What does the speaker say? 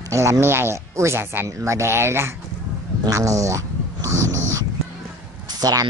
La Mia je užasan model. Ma nije, nije, nije. 7.